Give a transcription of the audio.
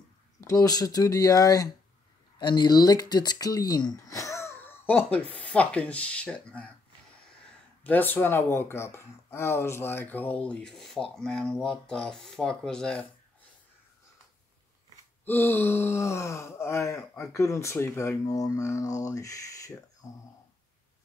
closer to the eye, and he licked it clean. Holy fucking shit, man. That's when I woke up. I was like, holy fuck, man, what the fuck was that? I couldn't sleep anymore, man. Holy shit. Oh.